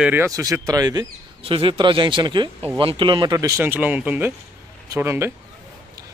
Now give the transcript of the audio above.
Area Suchitra. ఇది Suchitra జంక్షన్కి 1 kilometre డిస్టెన్స్లో ఉంటుంది. చూడండి.